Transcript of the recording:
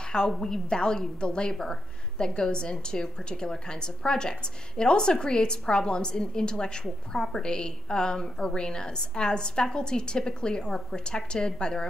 How we value the labor that goes into particular kinds of projects. It also creates problems in intellectual property arenas, as faculty typically are protected by their